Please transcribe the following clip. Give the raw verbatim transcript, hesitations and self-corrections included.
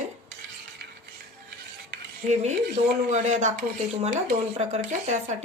हे मी दोन वड्या दाखवते तुम्हाला, दोन प्रकारच्या. त्यासाठी.